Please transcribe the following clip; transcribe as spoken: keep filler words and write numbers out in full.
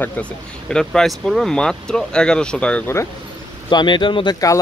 থাকতেছে। এটার প্রাইস পড়বে মাত্র এগারোশো টাকা করে। তো আমি এটার মধ্যে কালার।